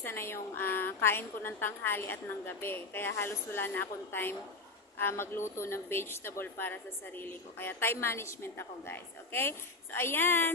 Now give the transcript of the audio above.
Na yung kain ko ng tanghali at ng gabi. Kaya halos wala na akong time magluto ng vegetable para sa sarili ko. Kaya time management ako, guys. Okay? So, ayan.